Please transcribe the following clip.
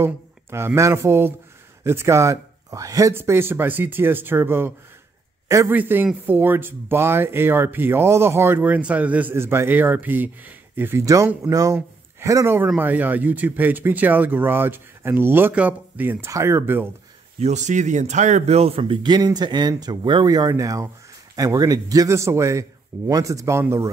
Manifold. It's got a head spacer by CTS Turbo. Everything forged by ARP. All the hardware inside of this is by ARP. If you don't know, head on over to my YouTube page, Pinche Al's Garage, and look up the entire build. You'll see the entire build from beginning to end to where we are now. And we're going to give this away once it's on the road.